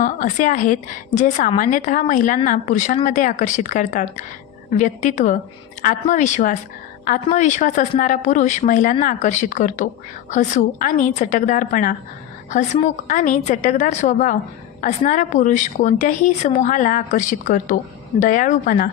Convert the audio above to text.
असे आहेत जे सामान्यतः महिलांना पुरुषांमध्ये आकर्षित करतात. व्यक्तित्व, आत्मविश्वास. आत्मविश्वास असणारा पुरुष महिलांना आकर्षित करतो. हसू आणि चटकदारपणा. हसमुख आणि चटकदार स्वभाव असणारा पुरुष कोणत्याही समूहाला आकर्षित करतो. दयाळूपणा.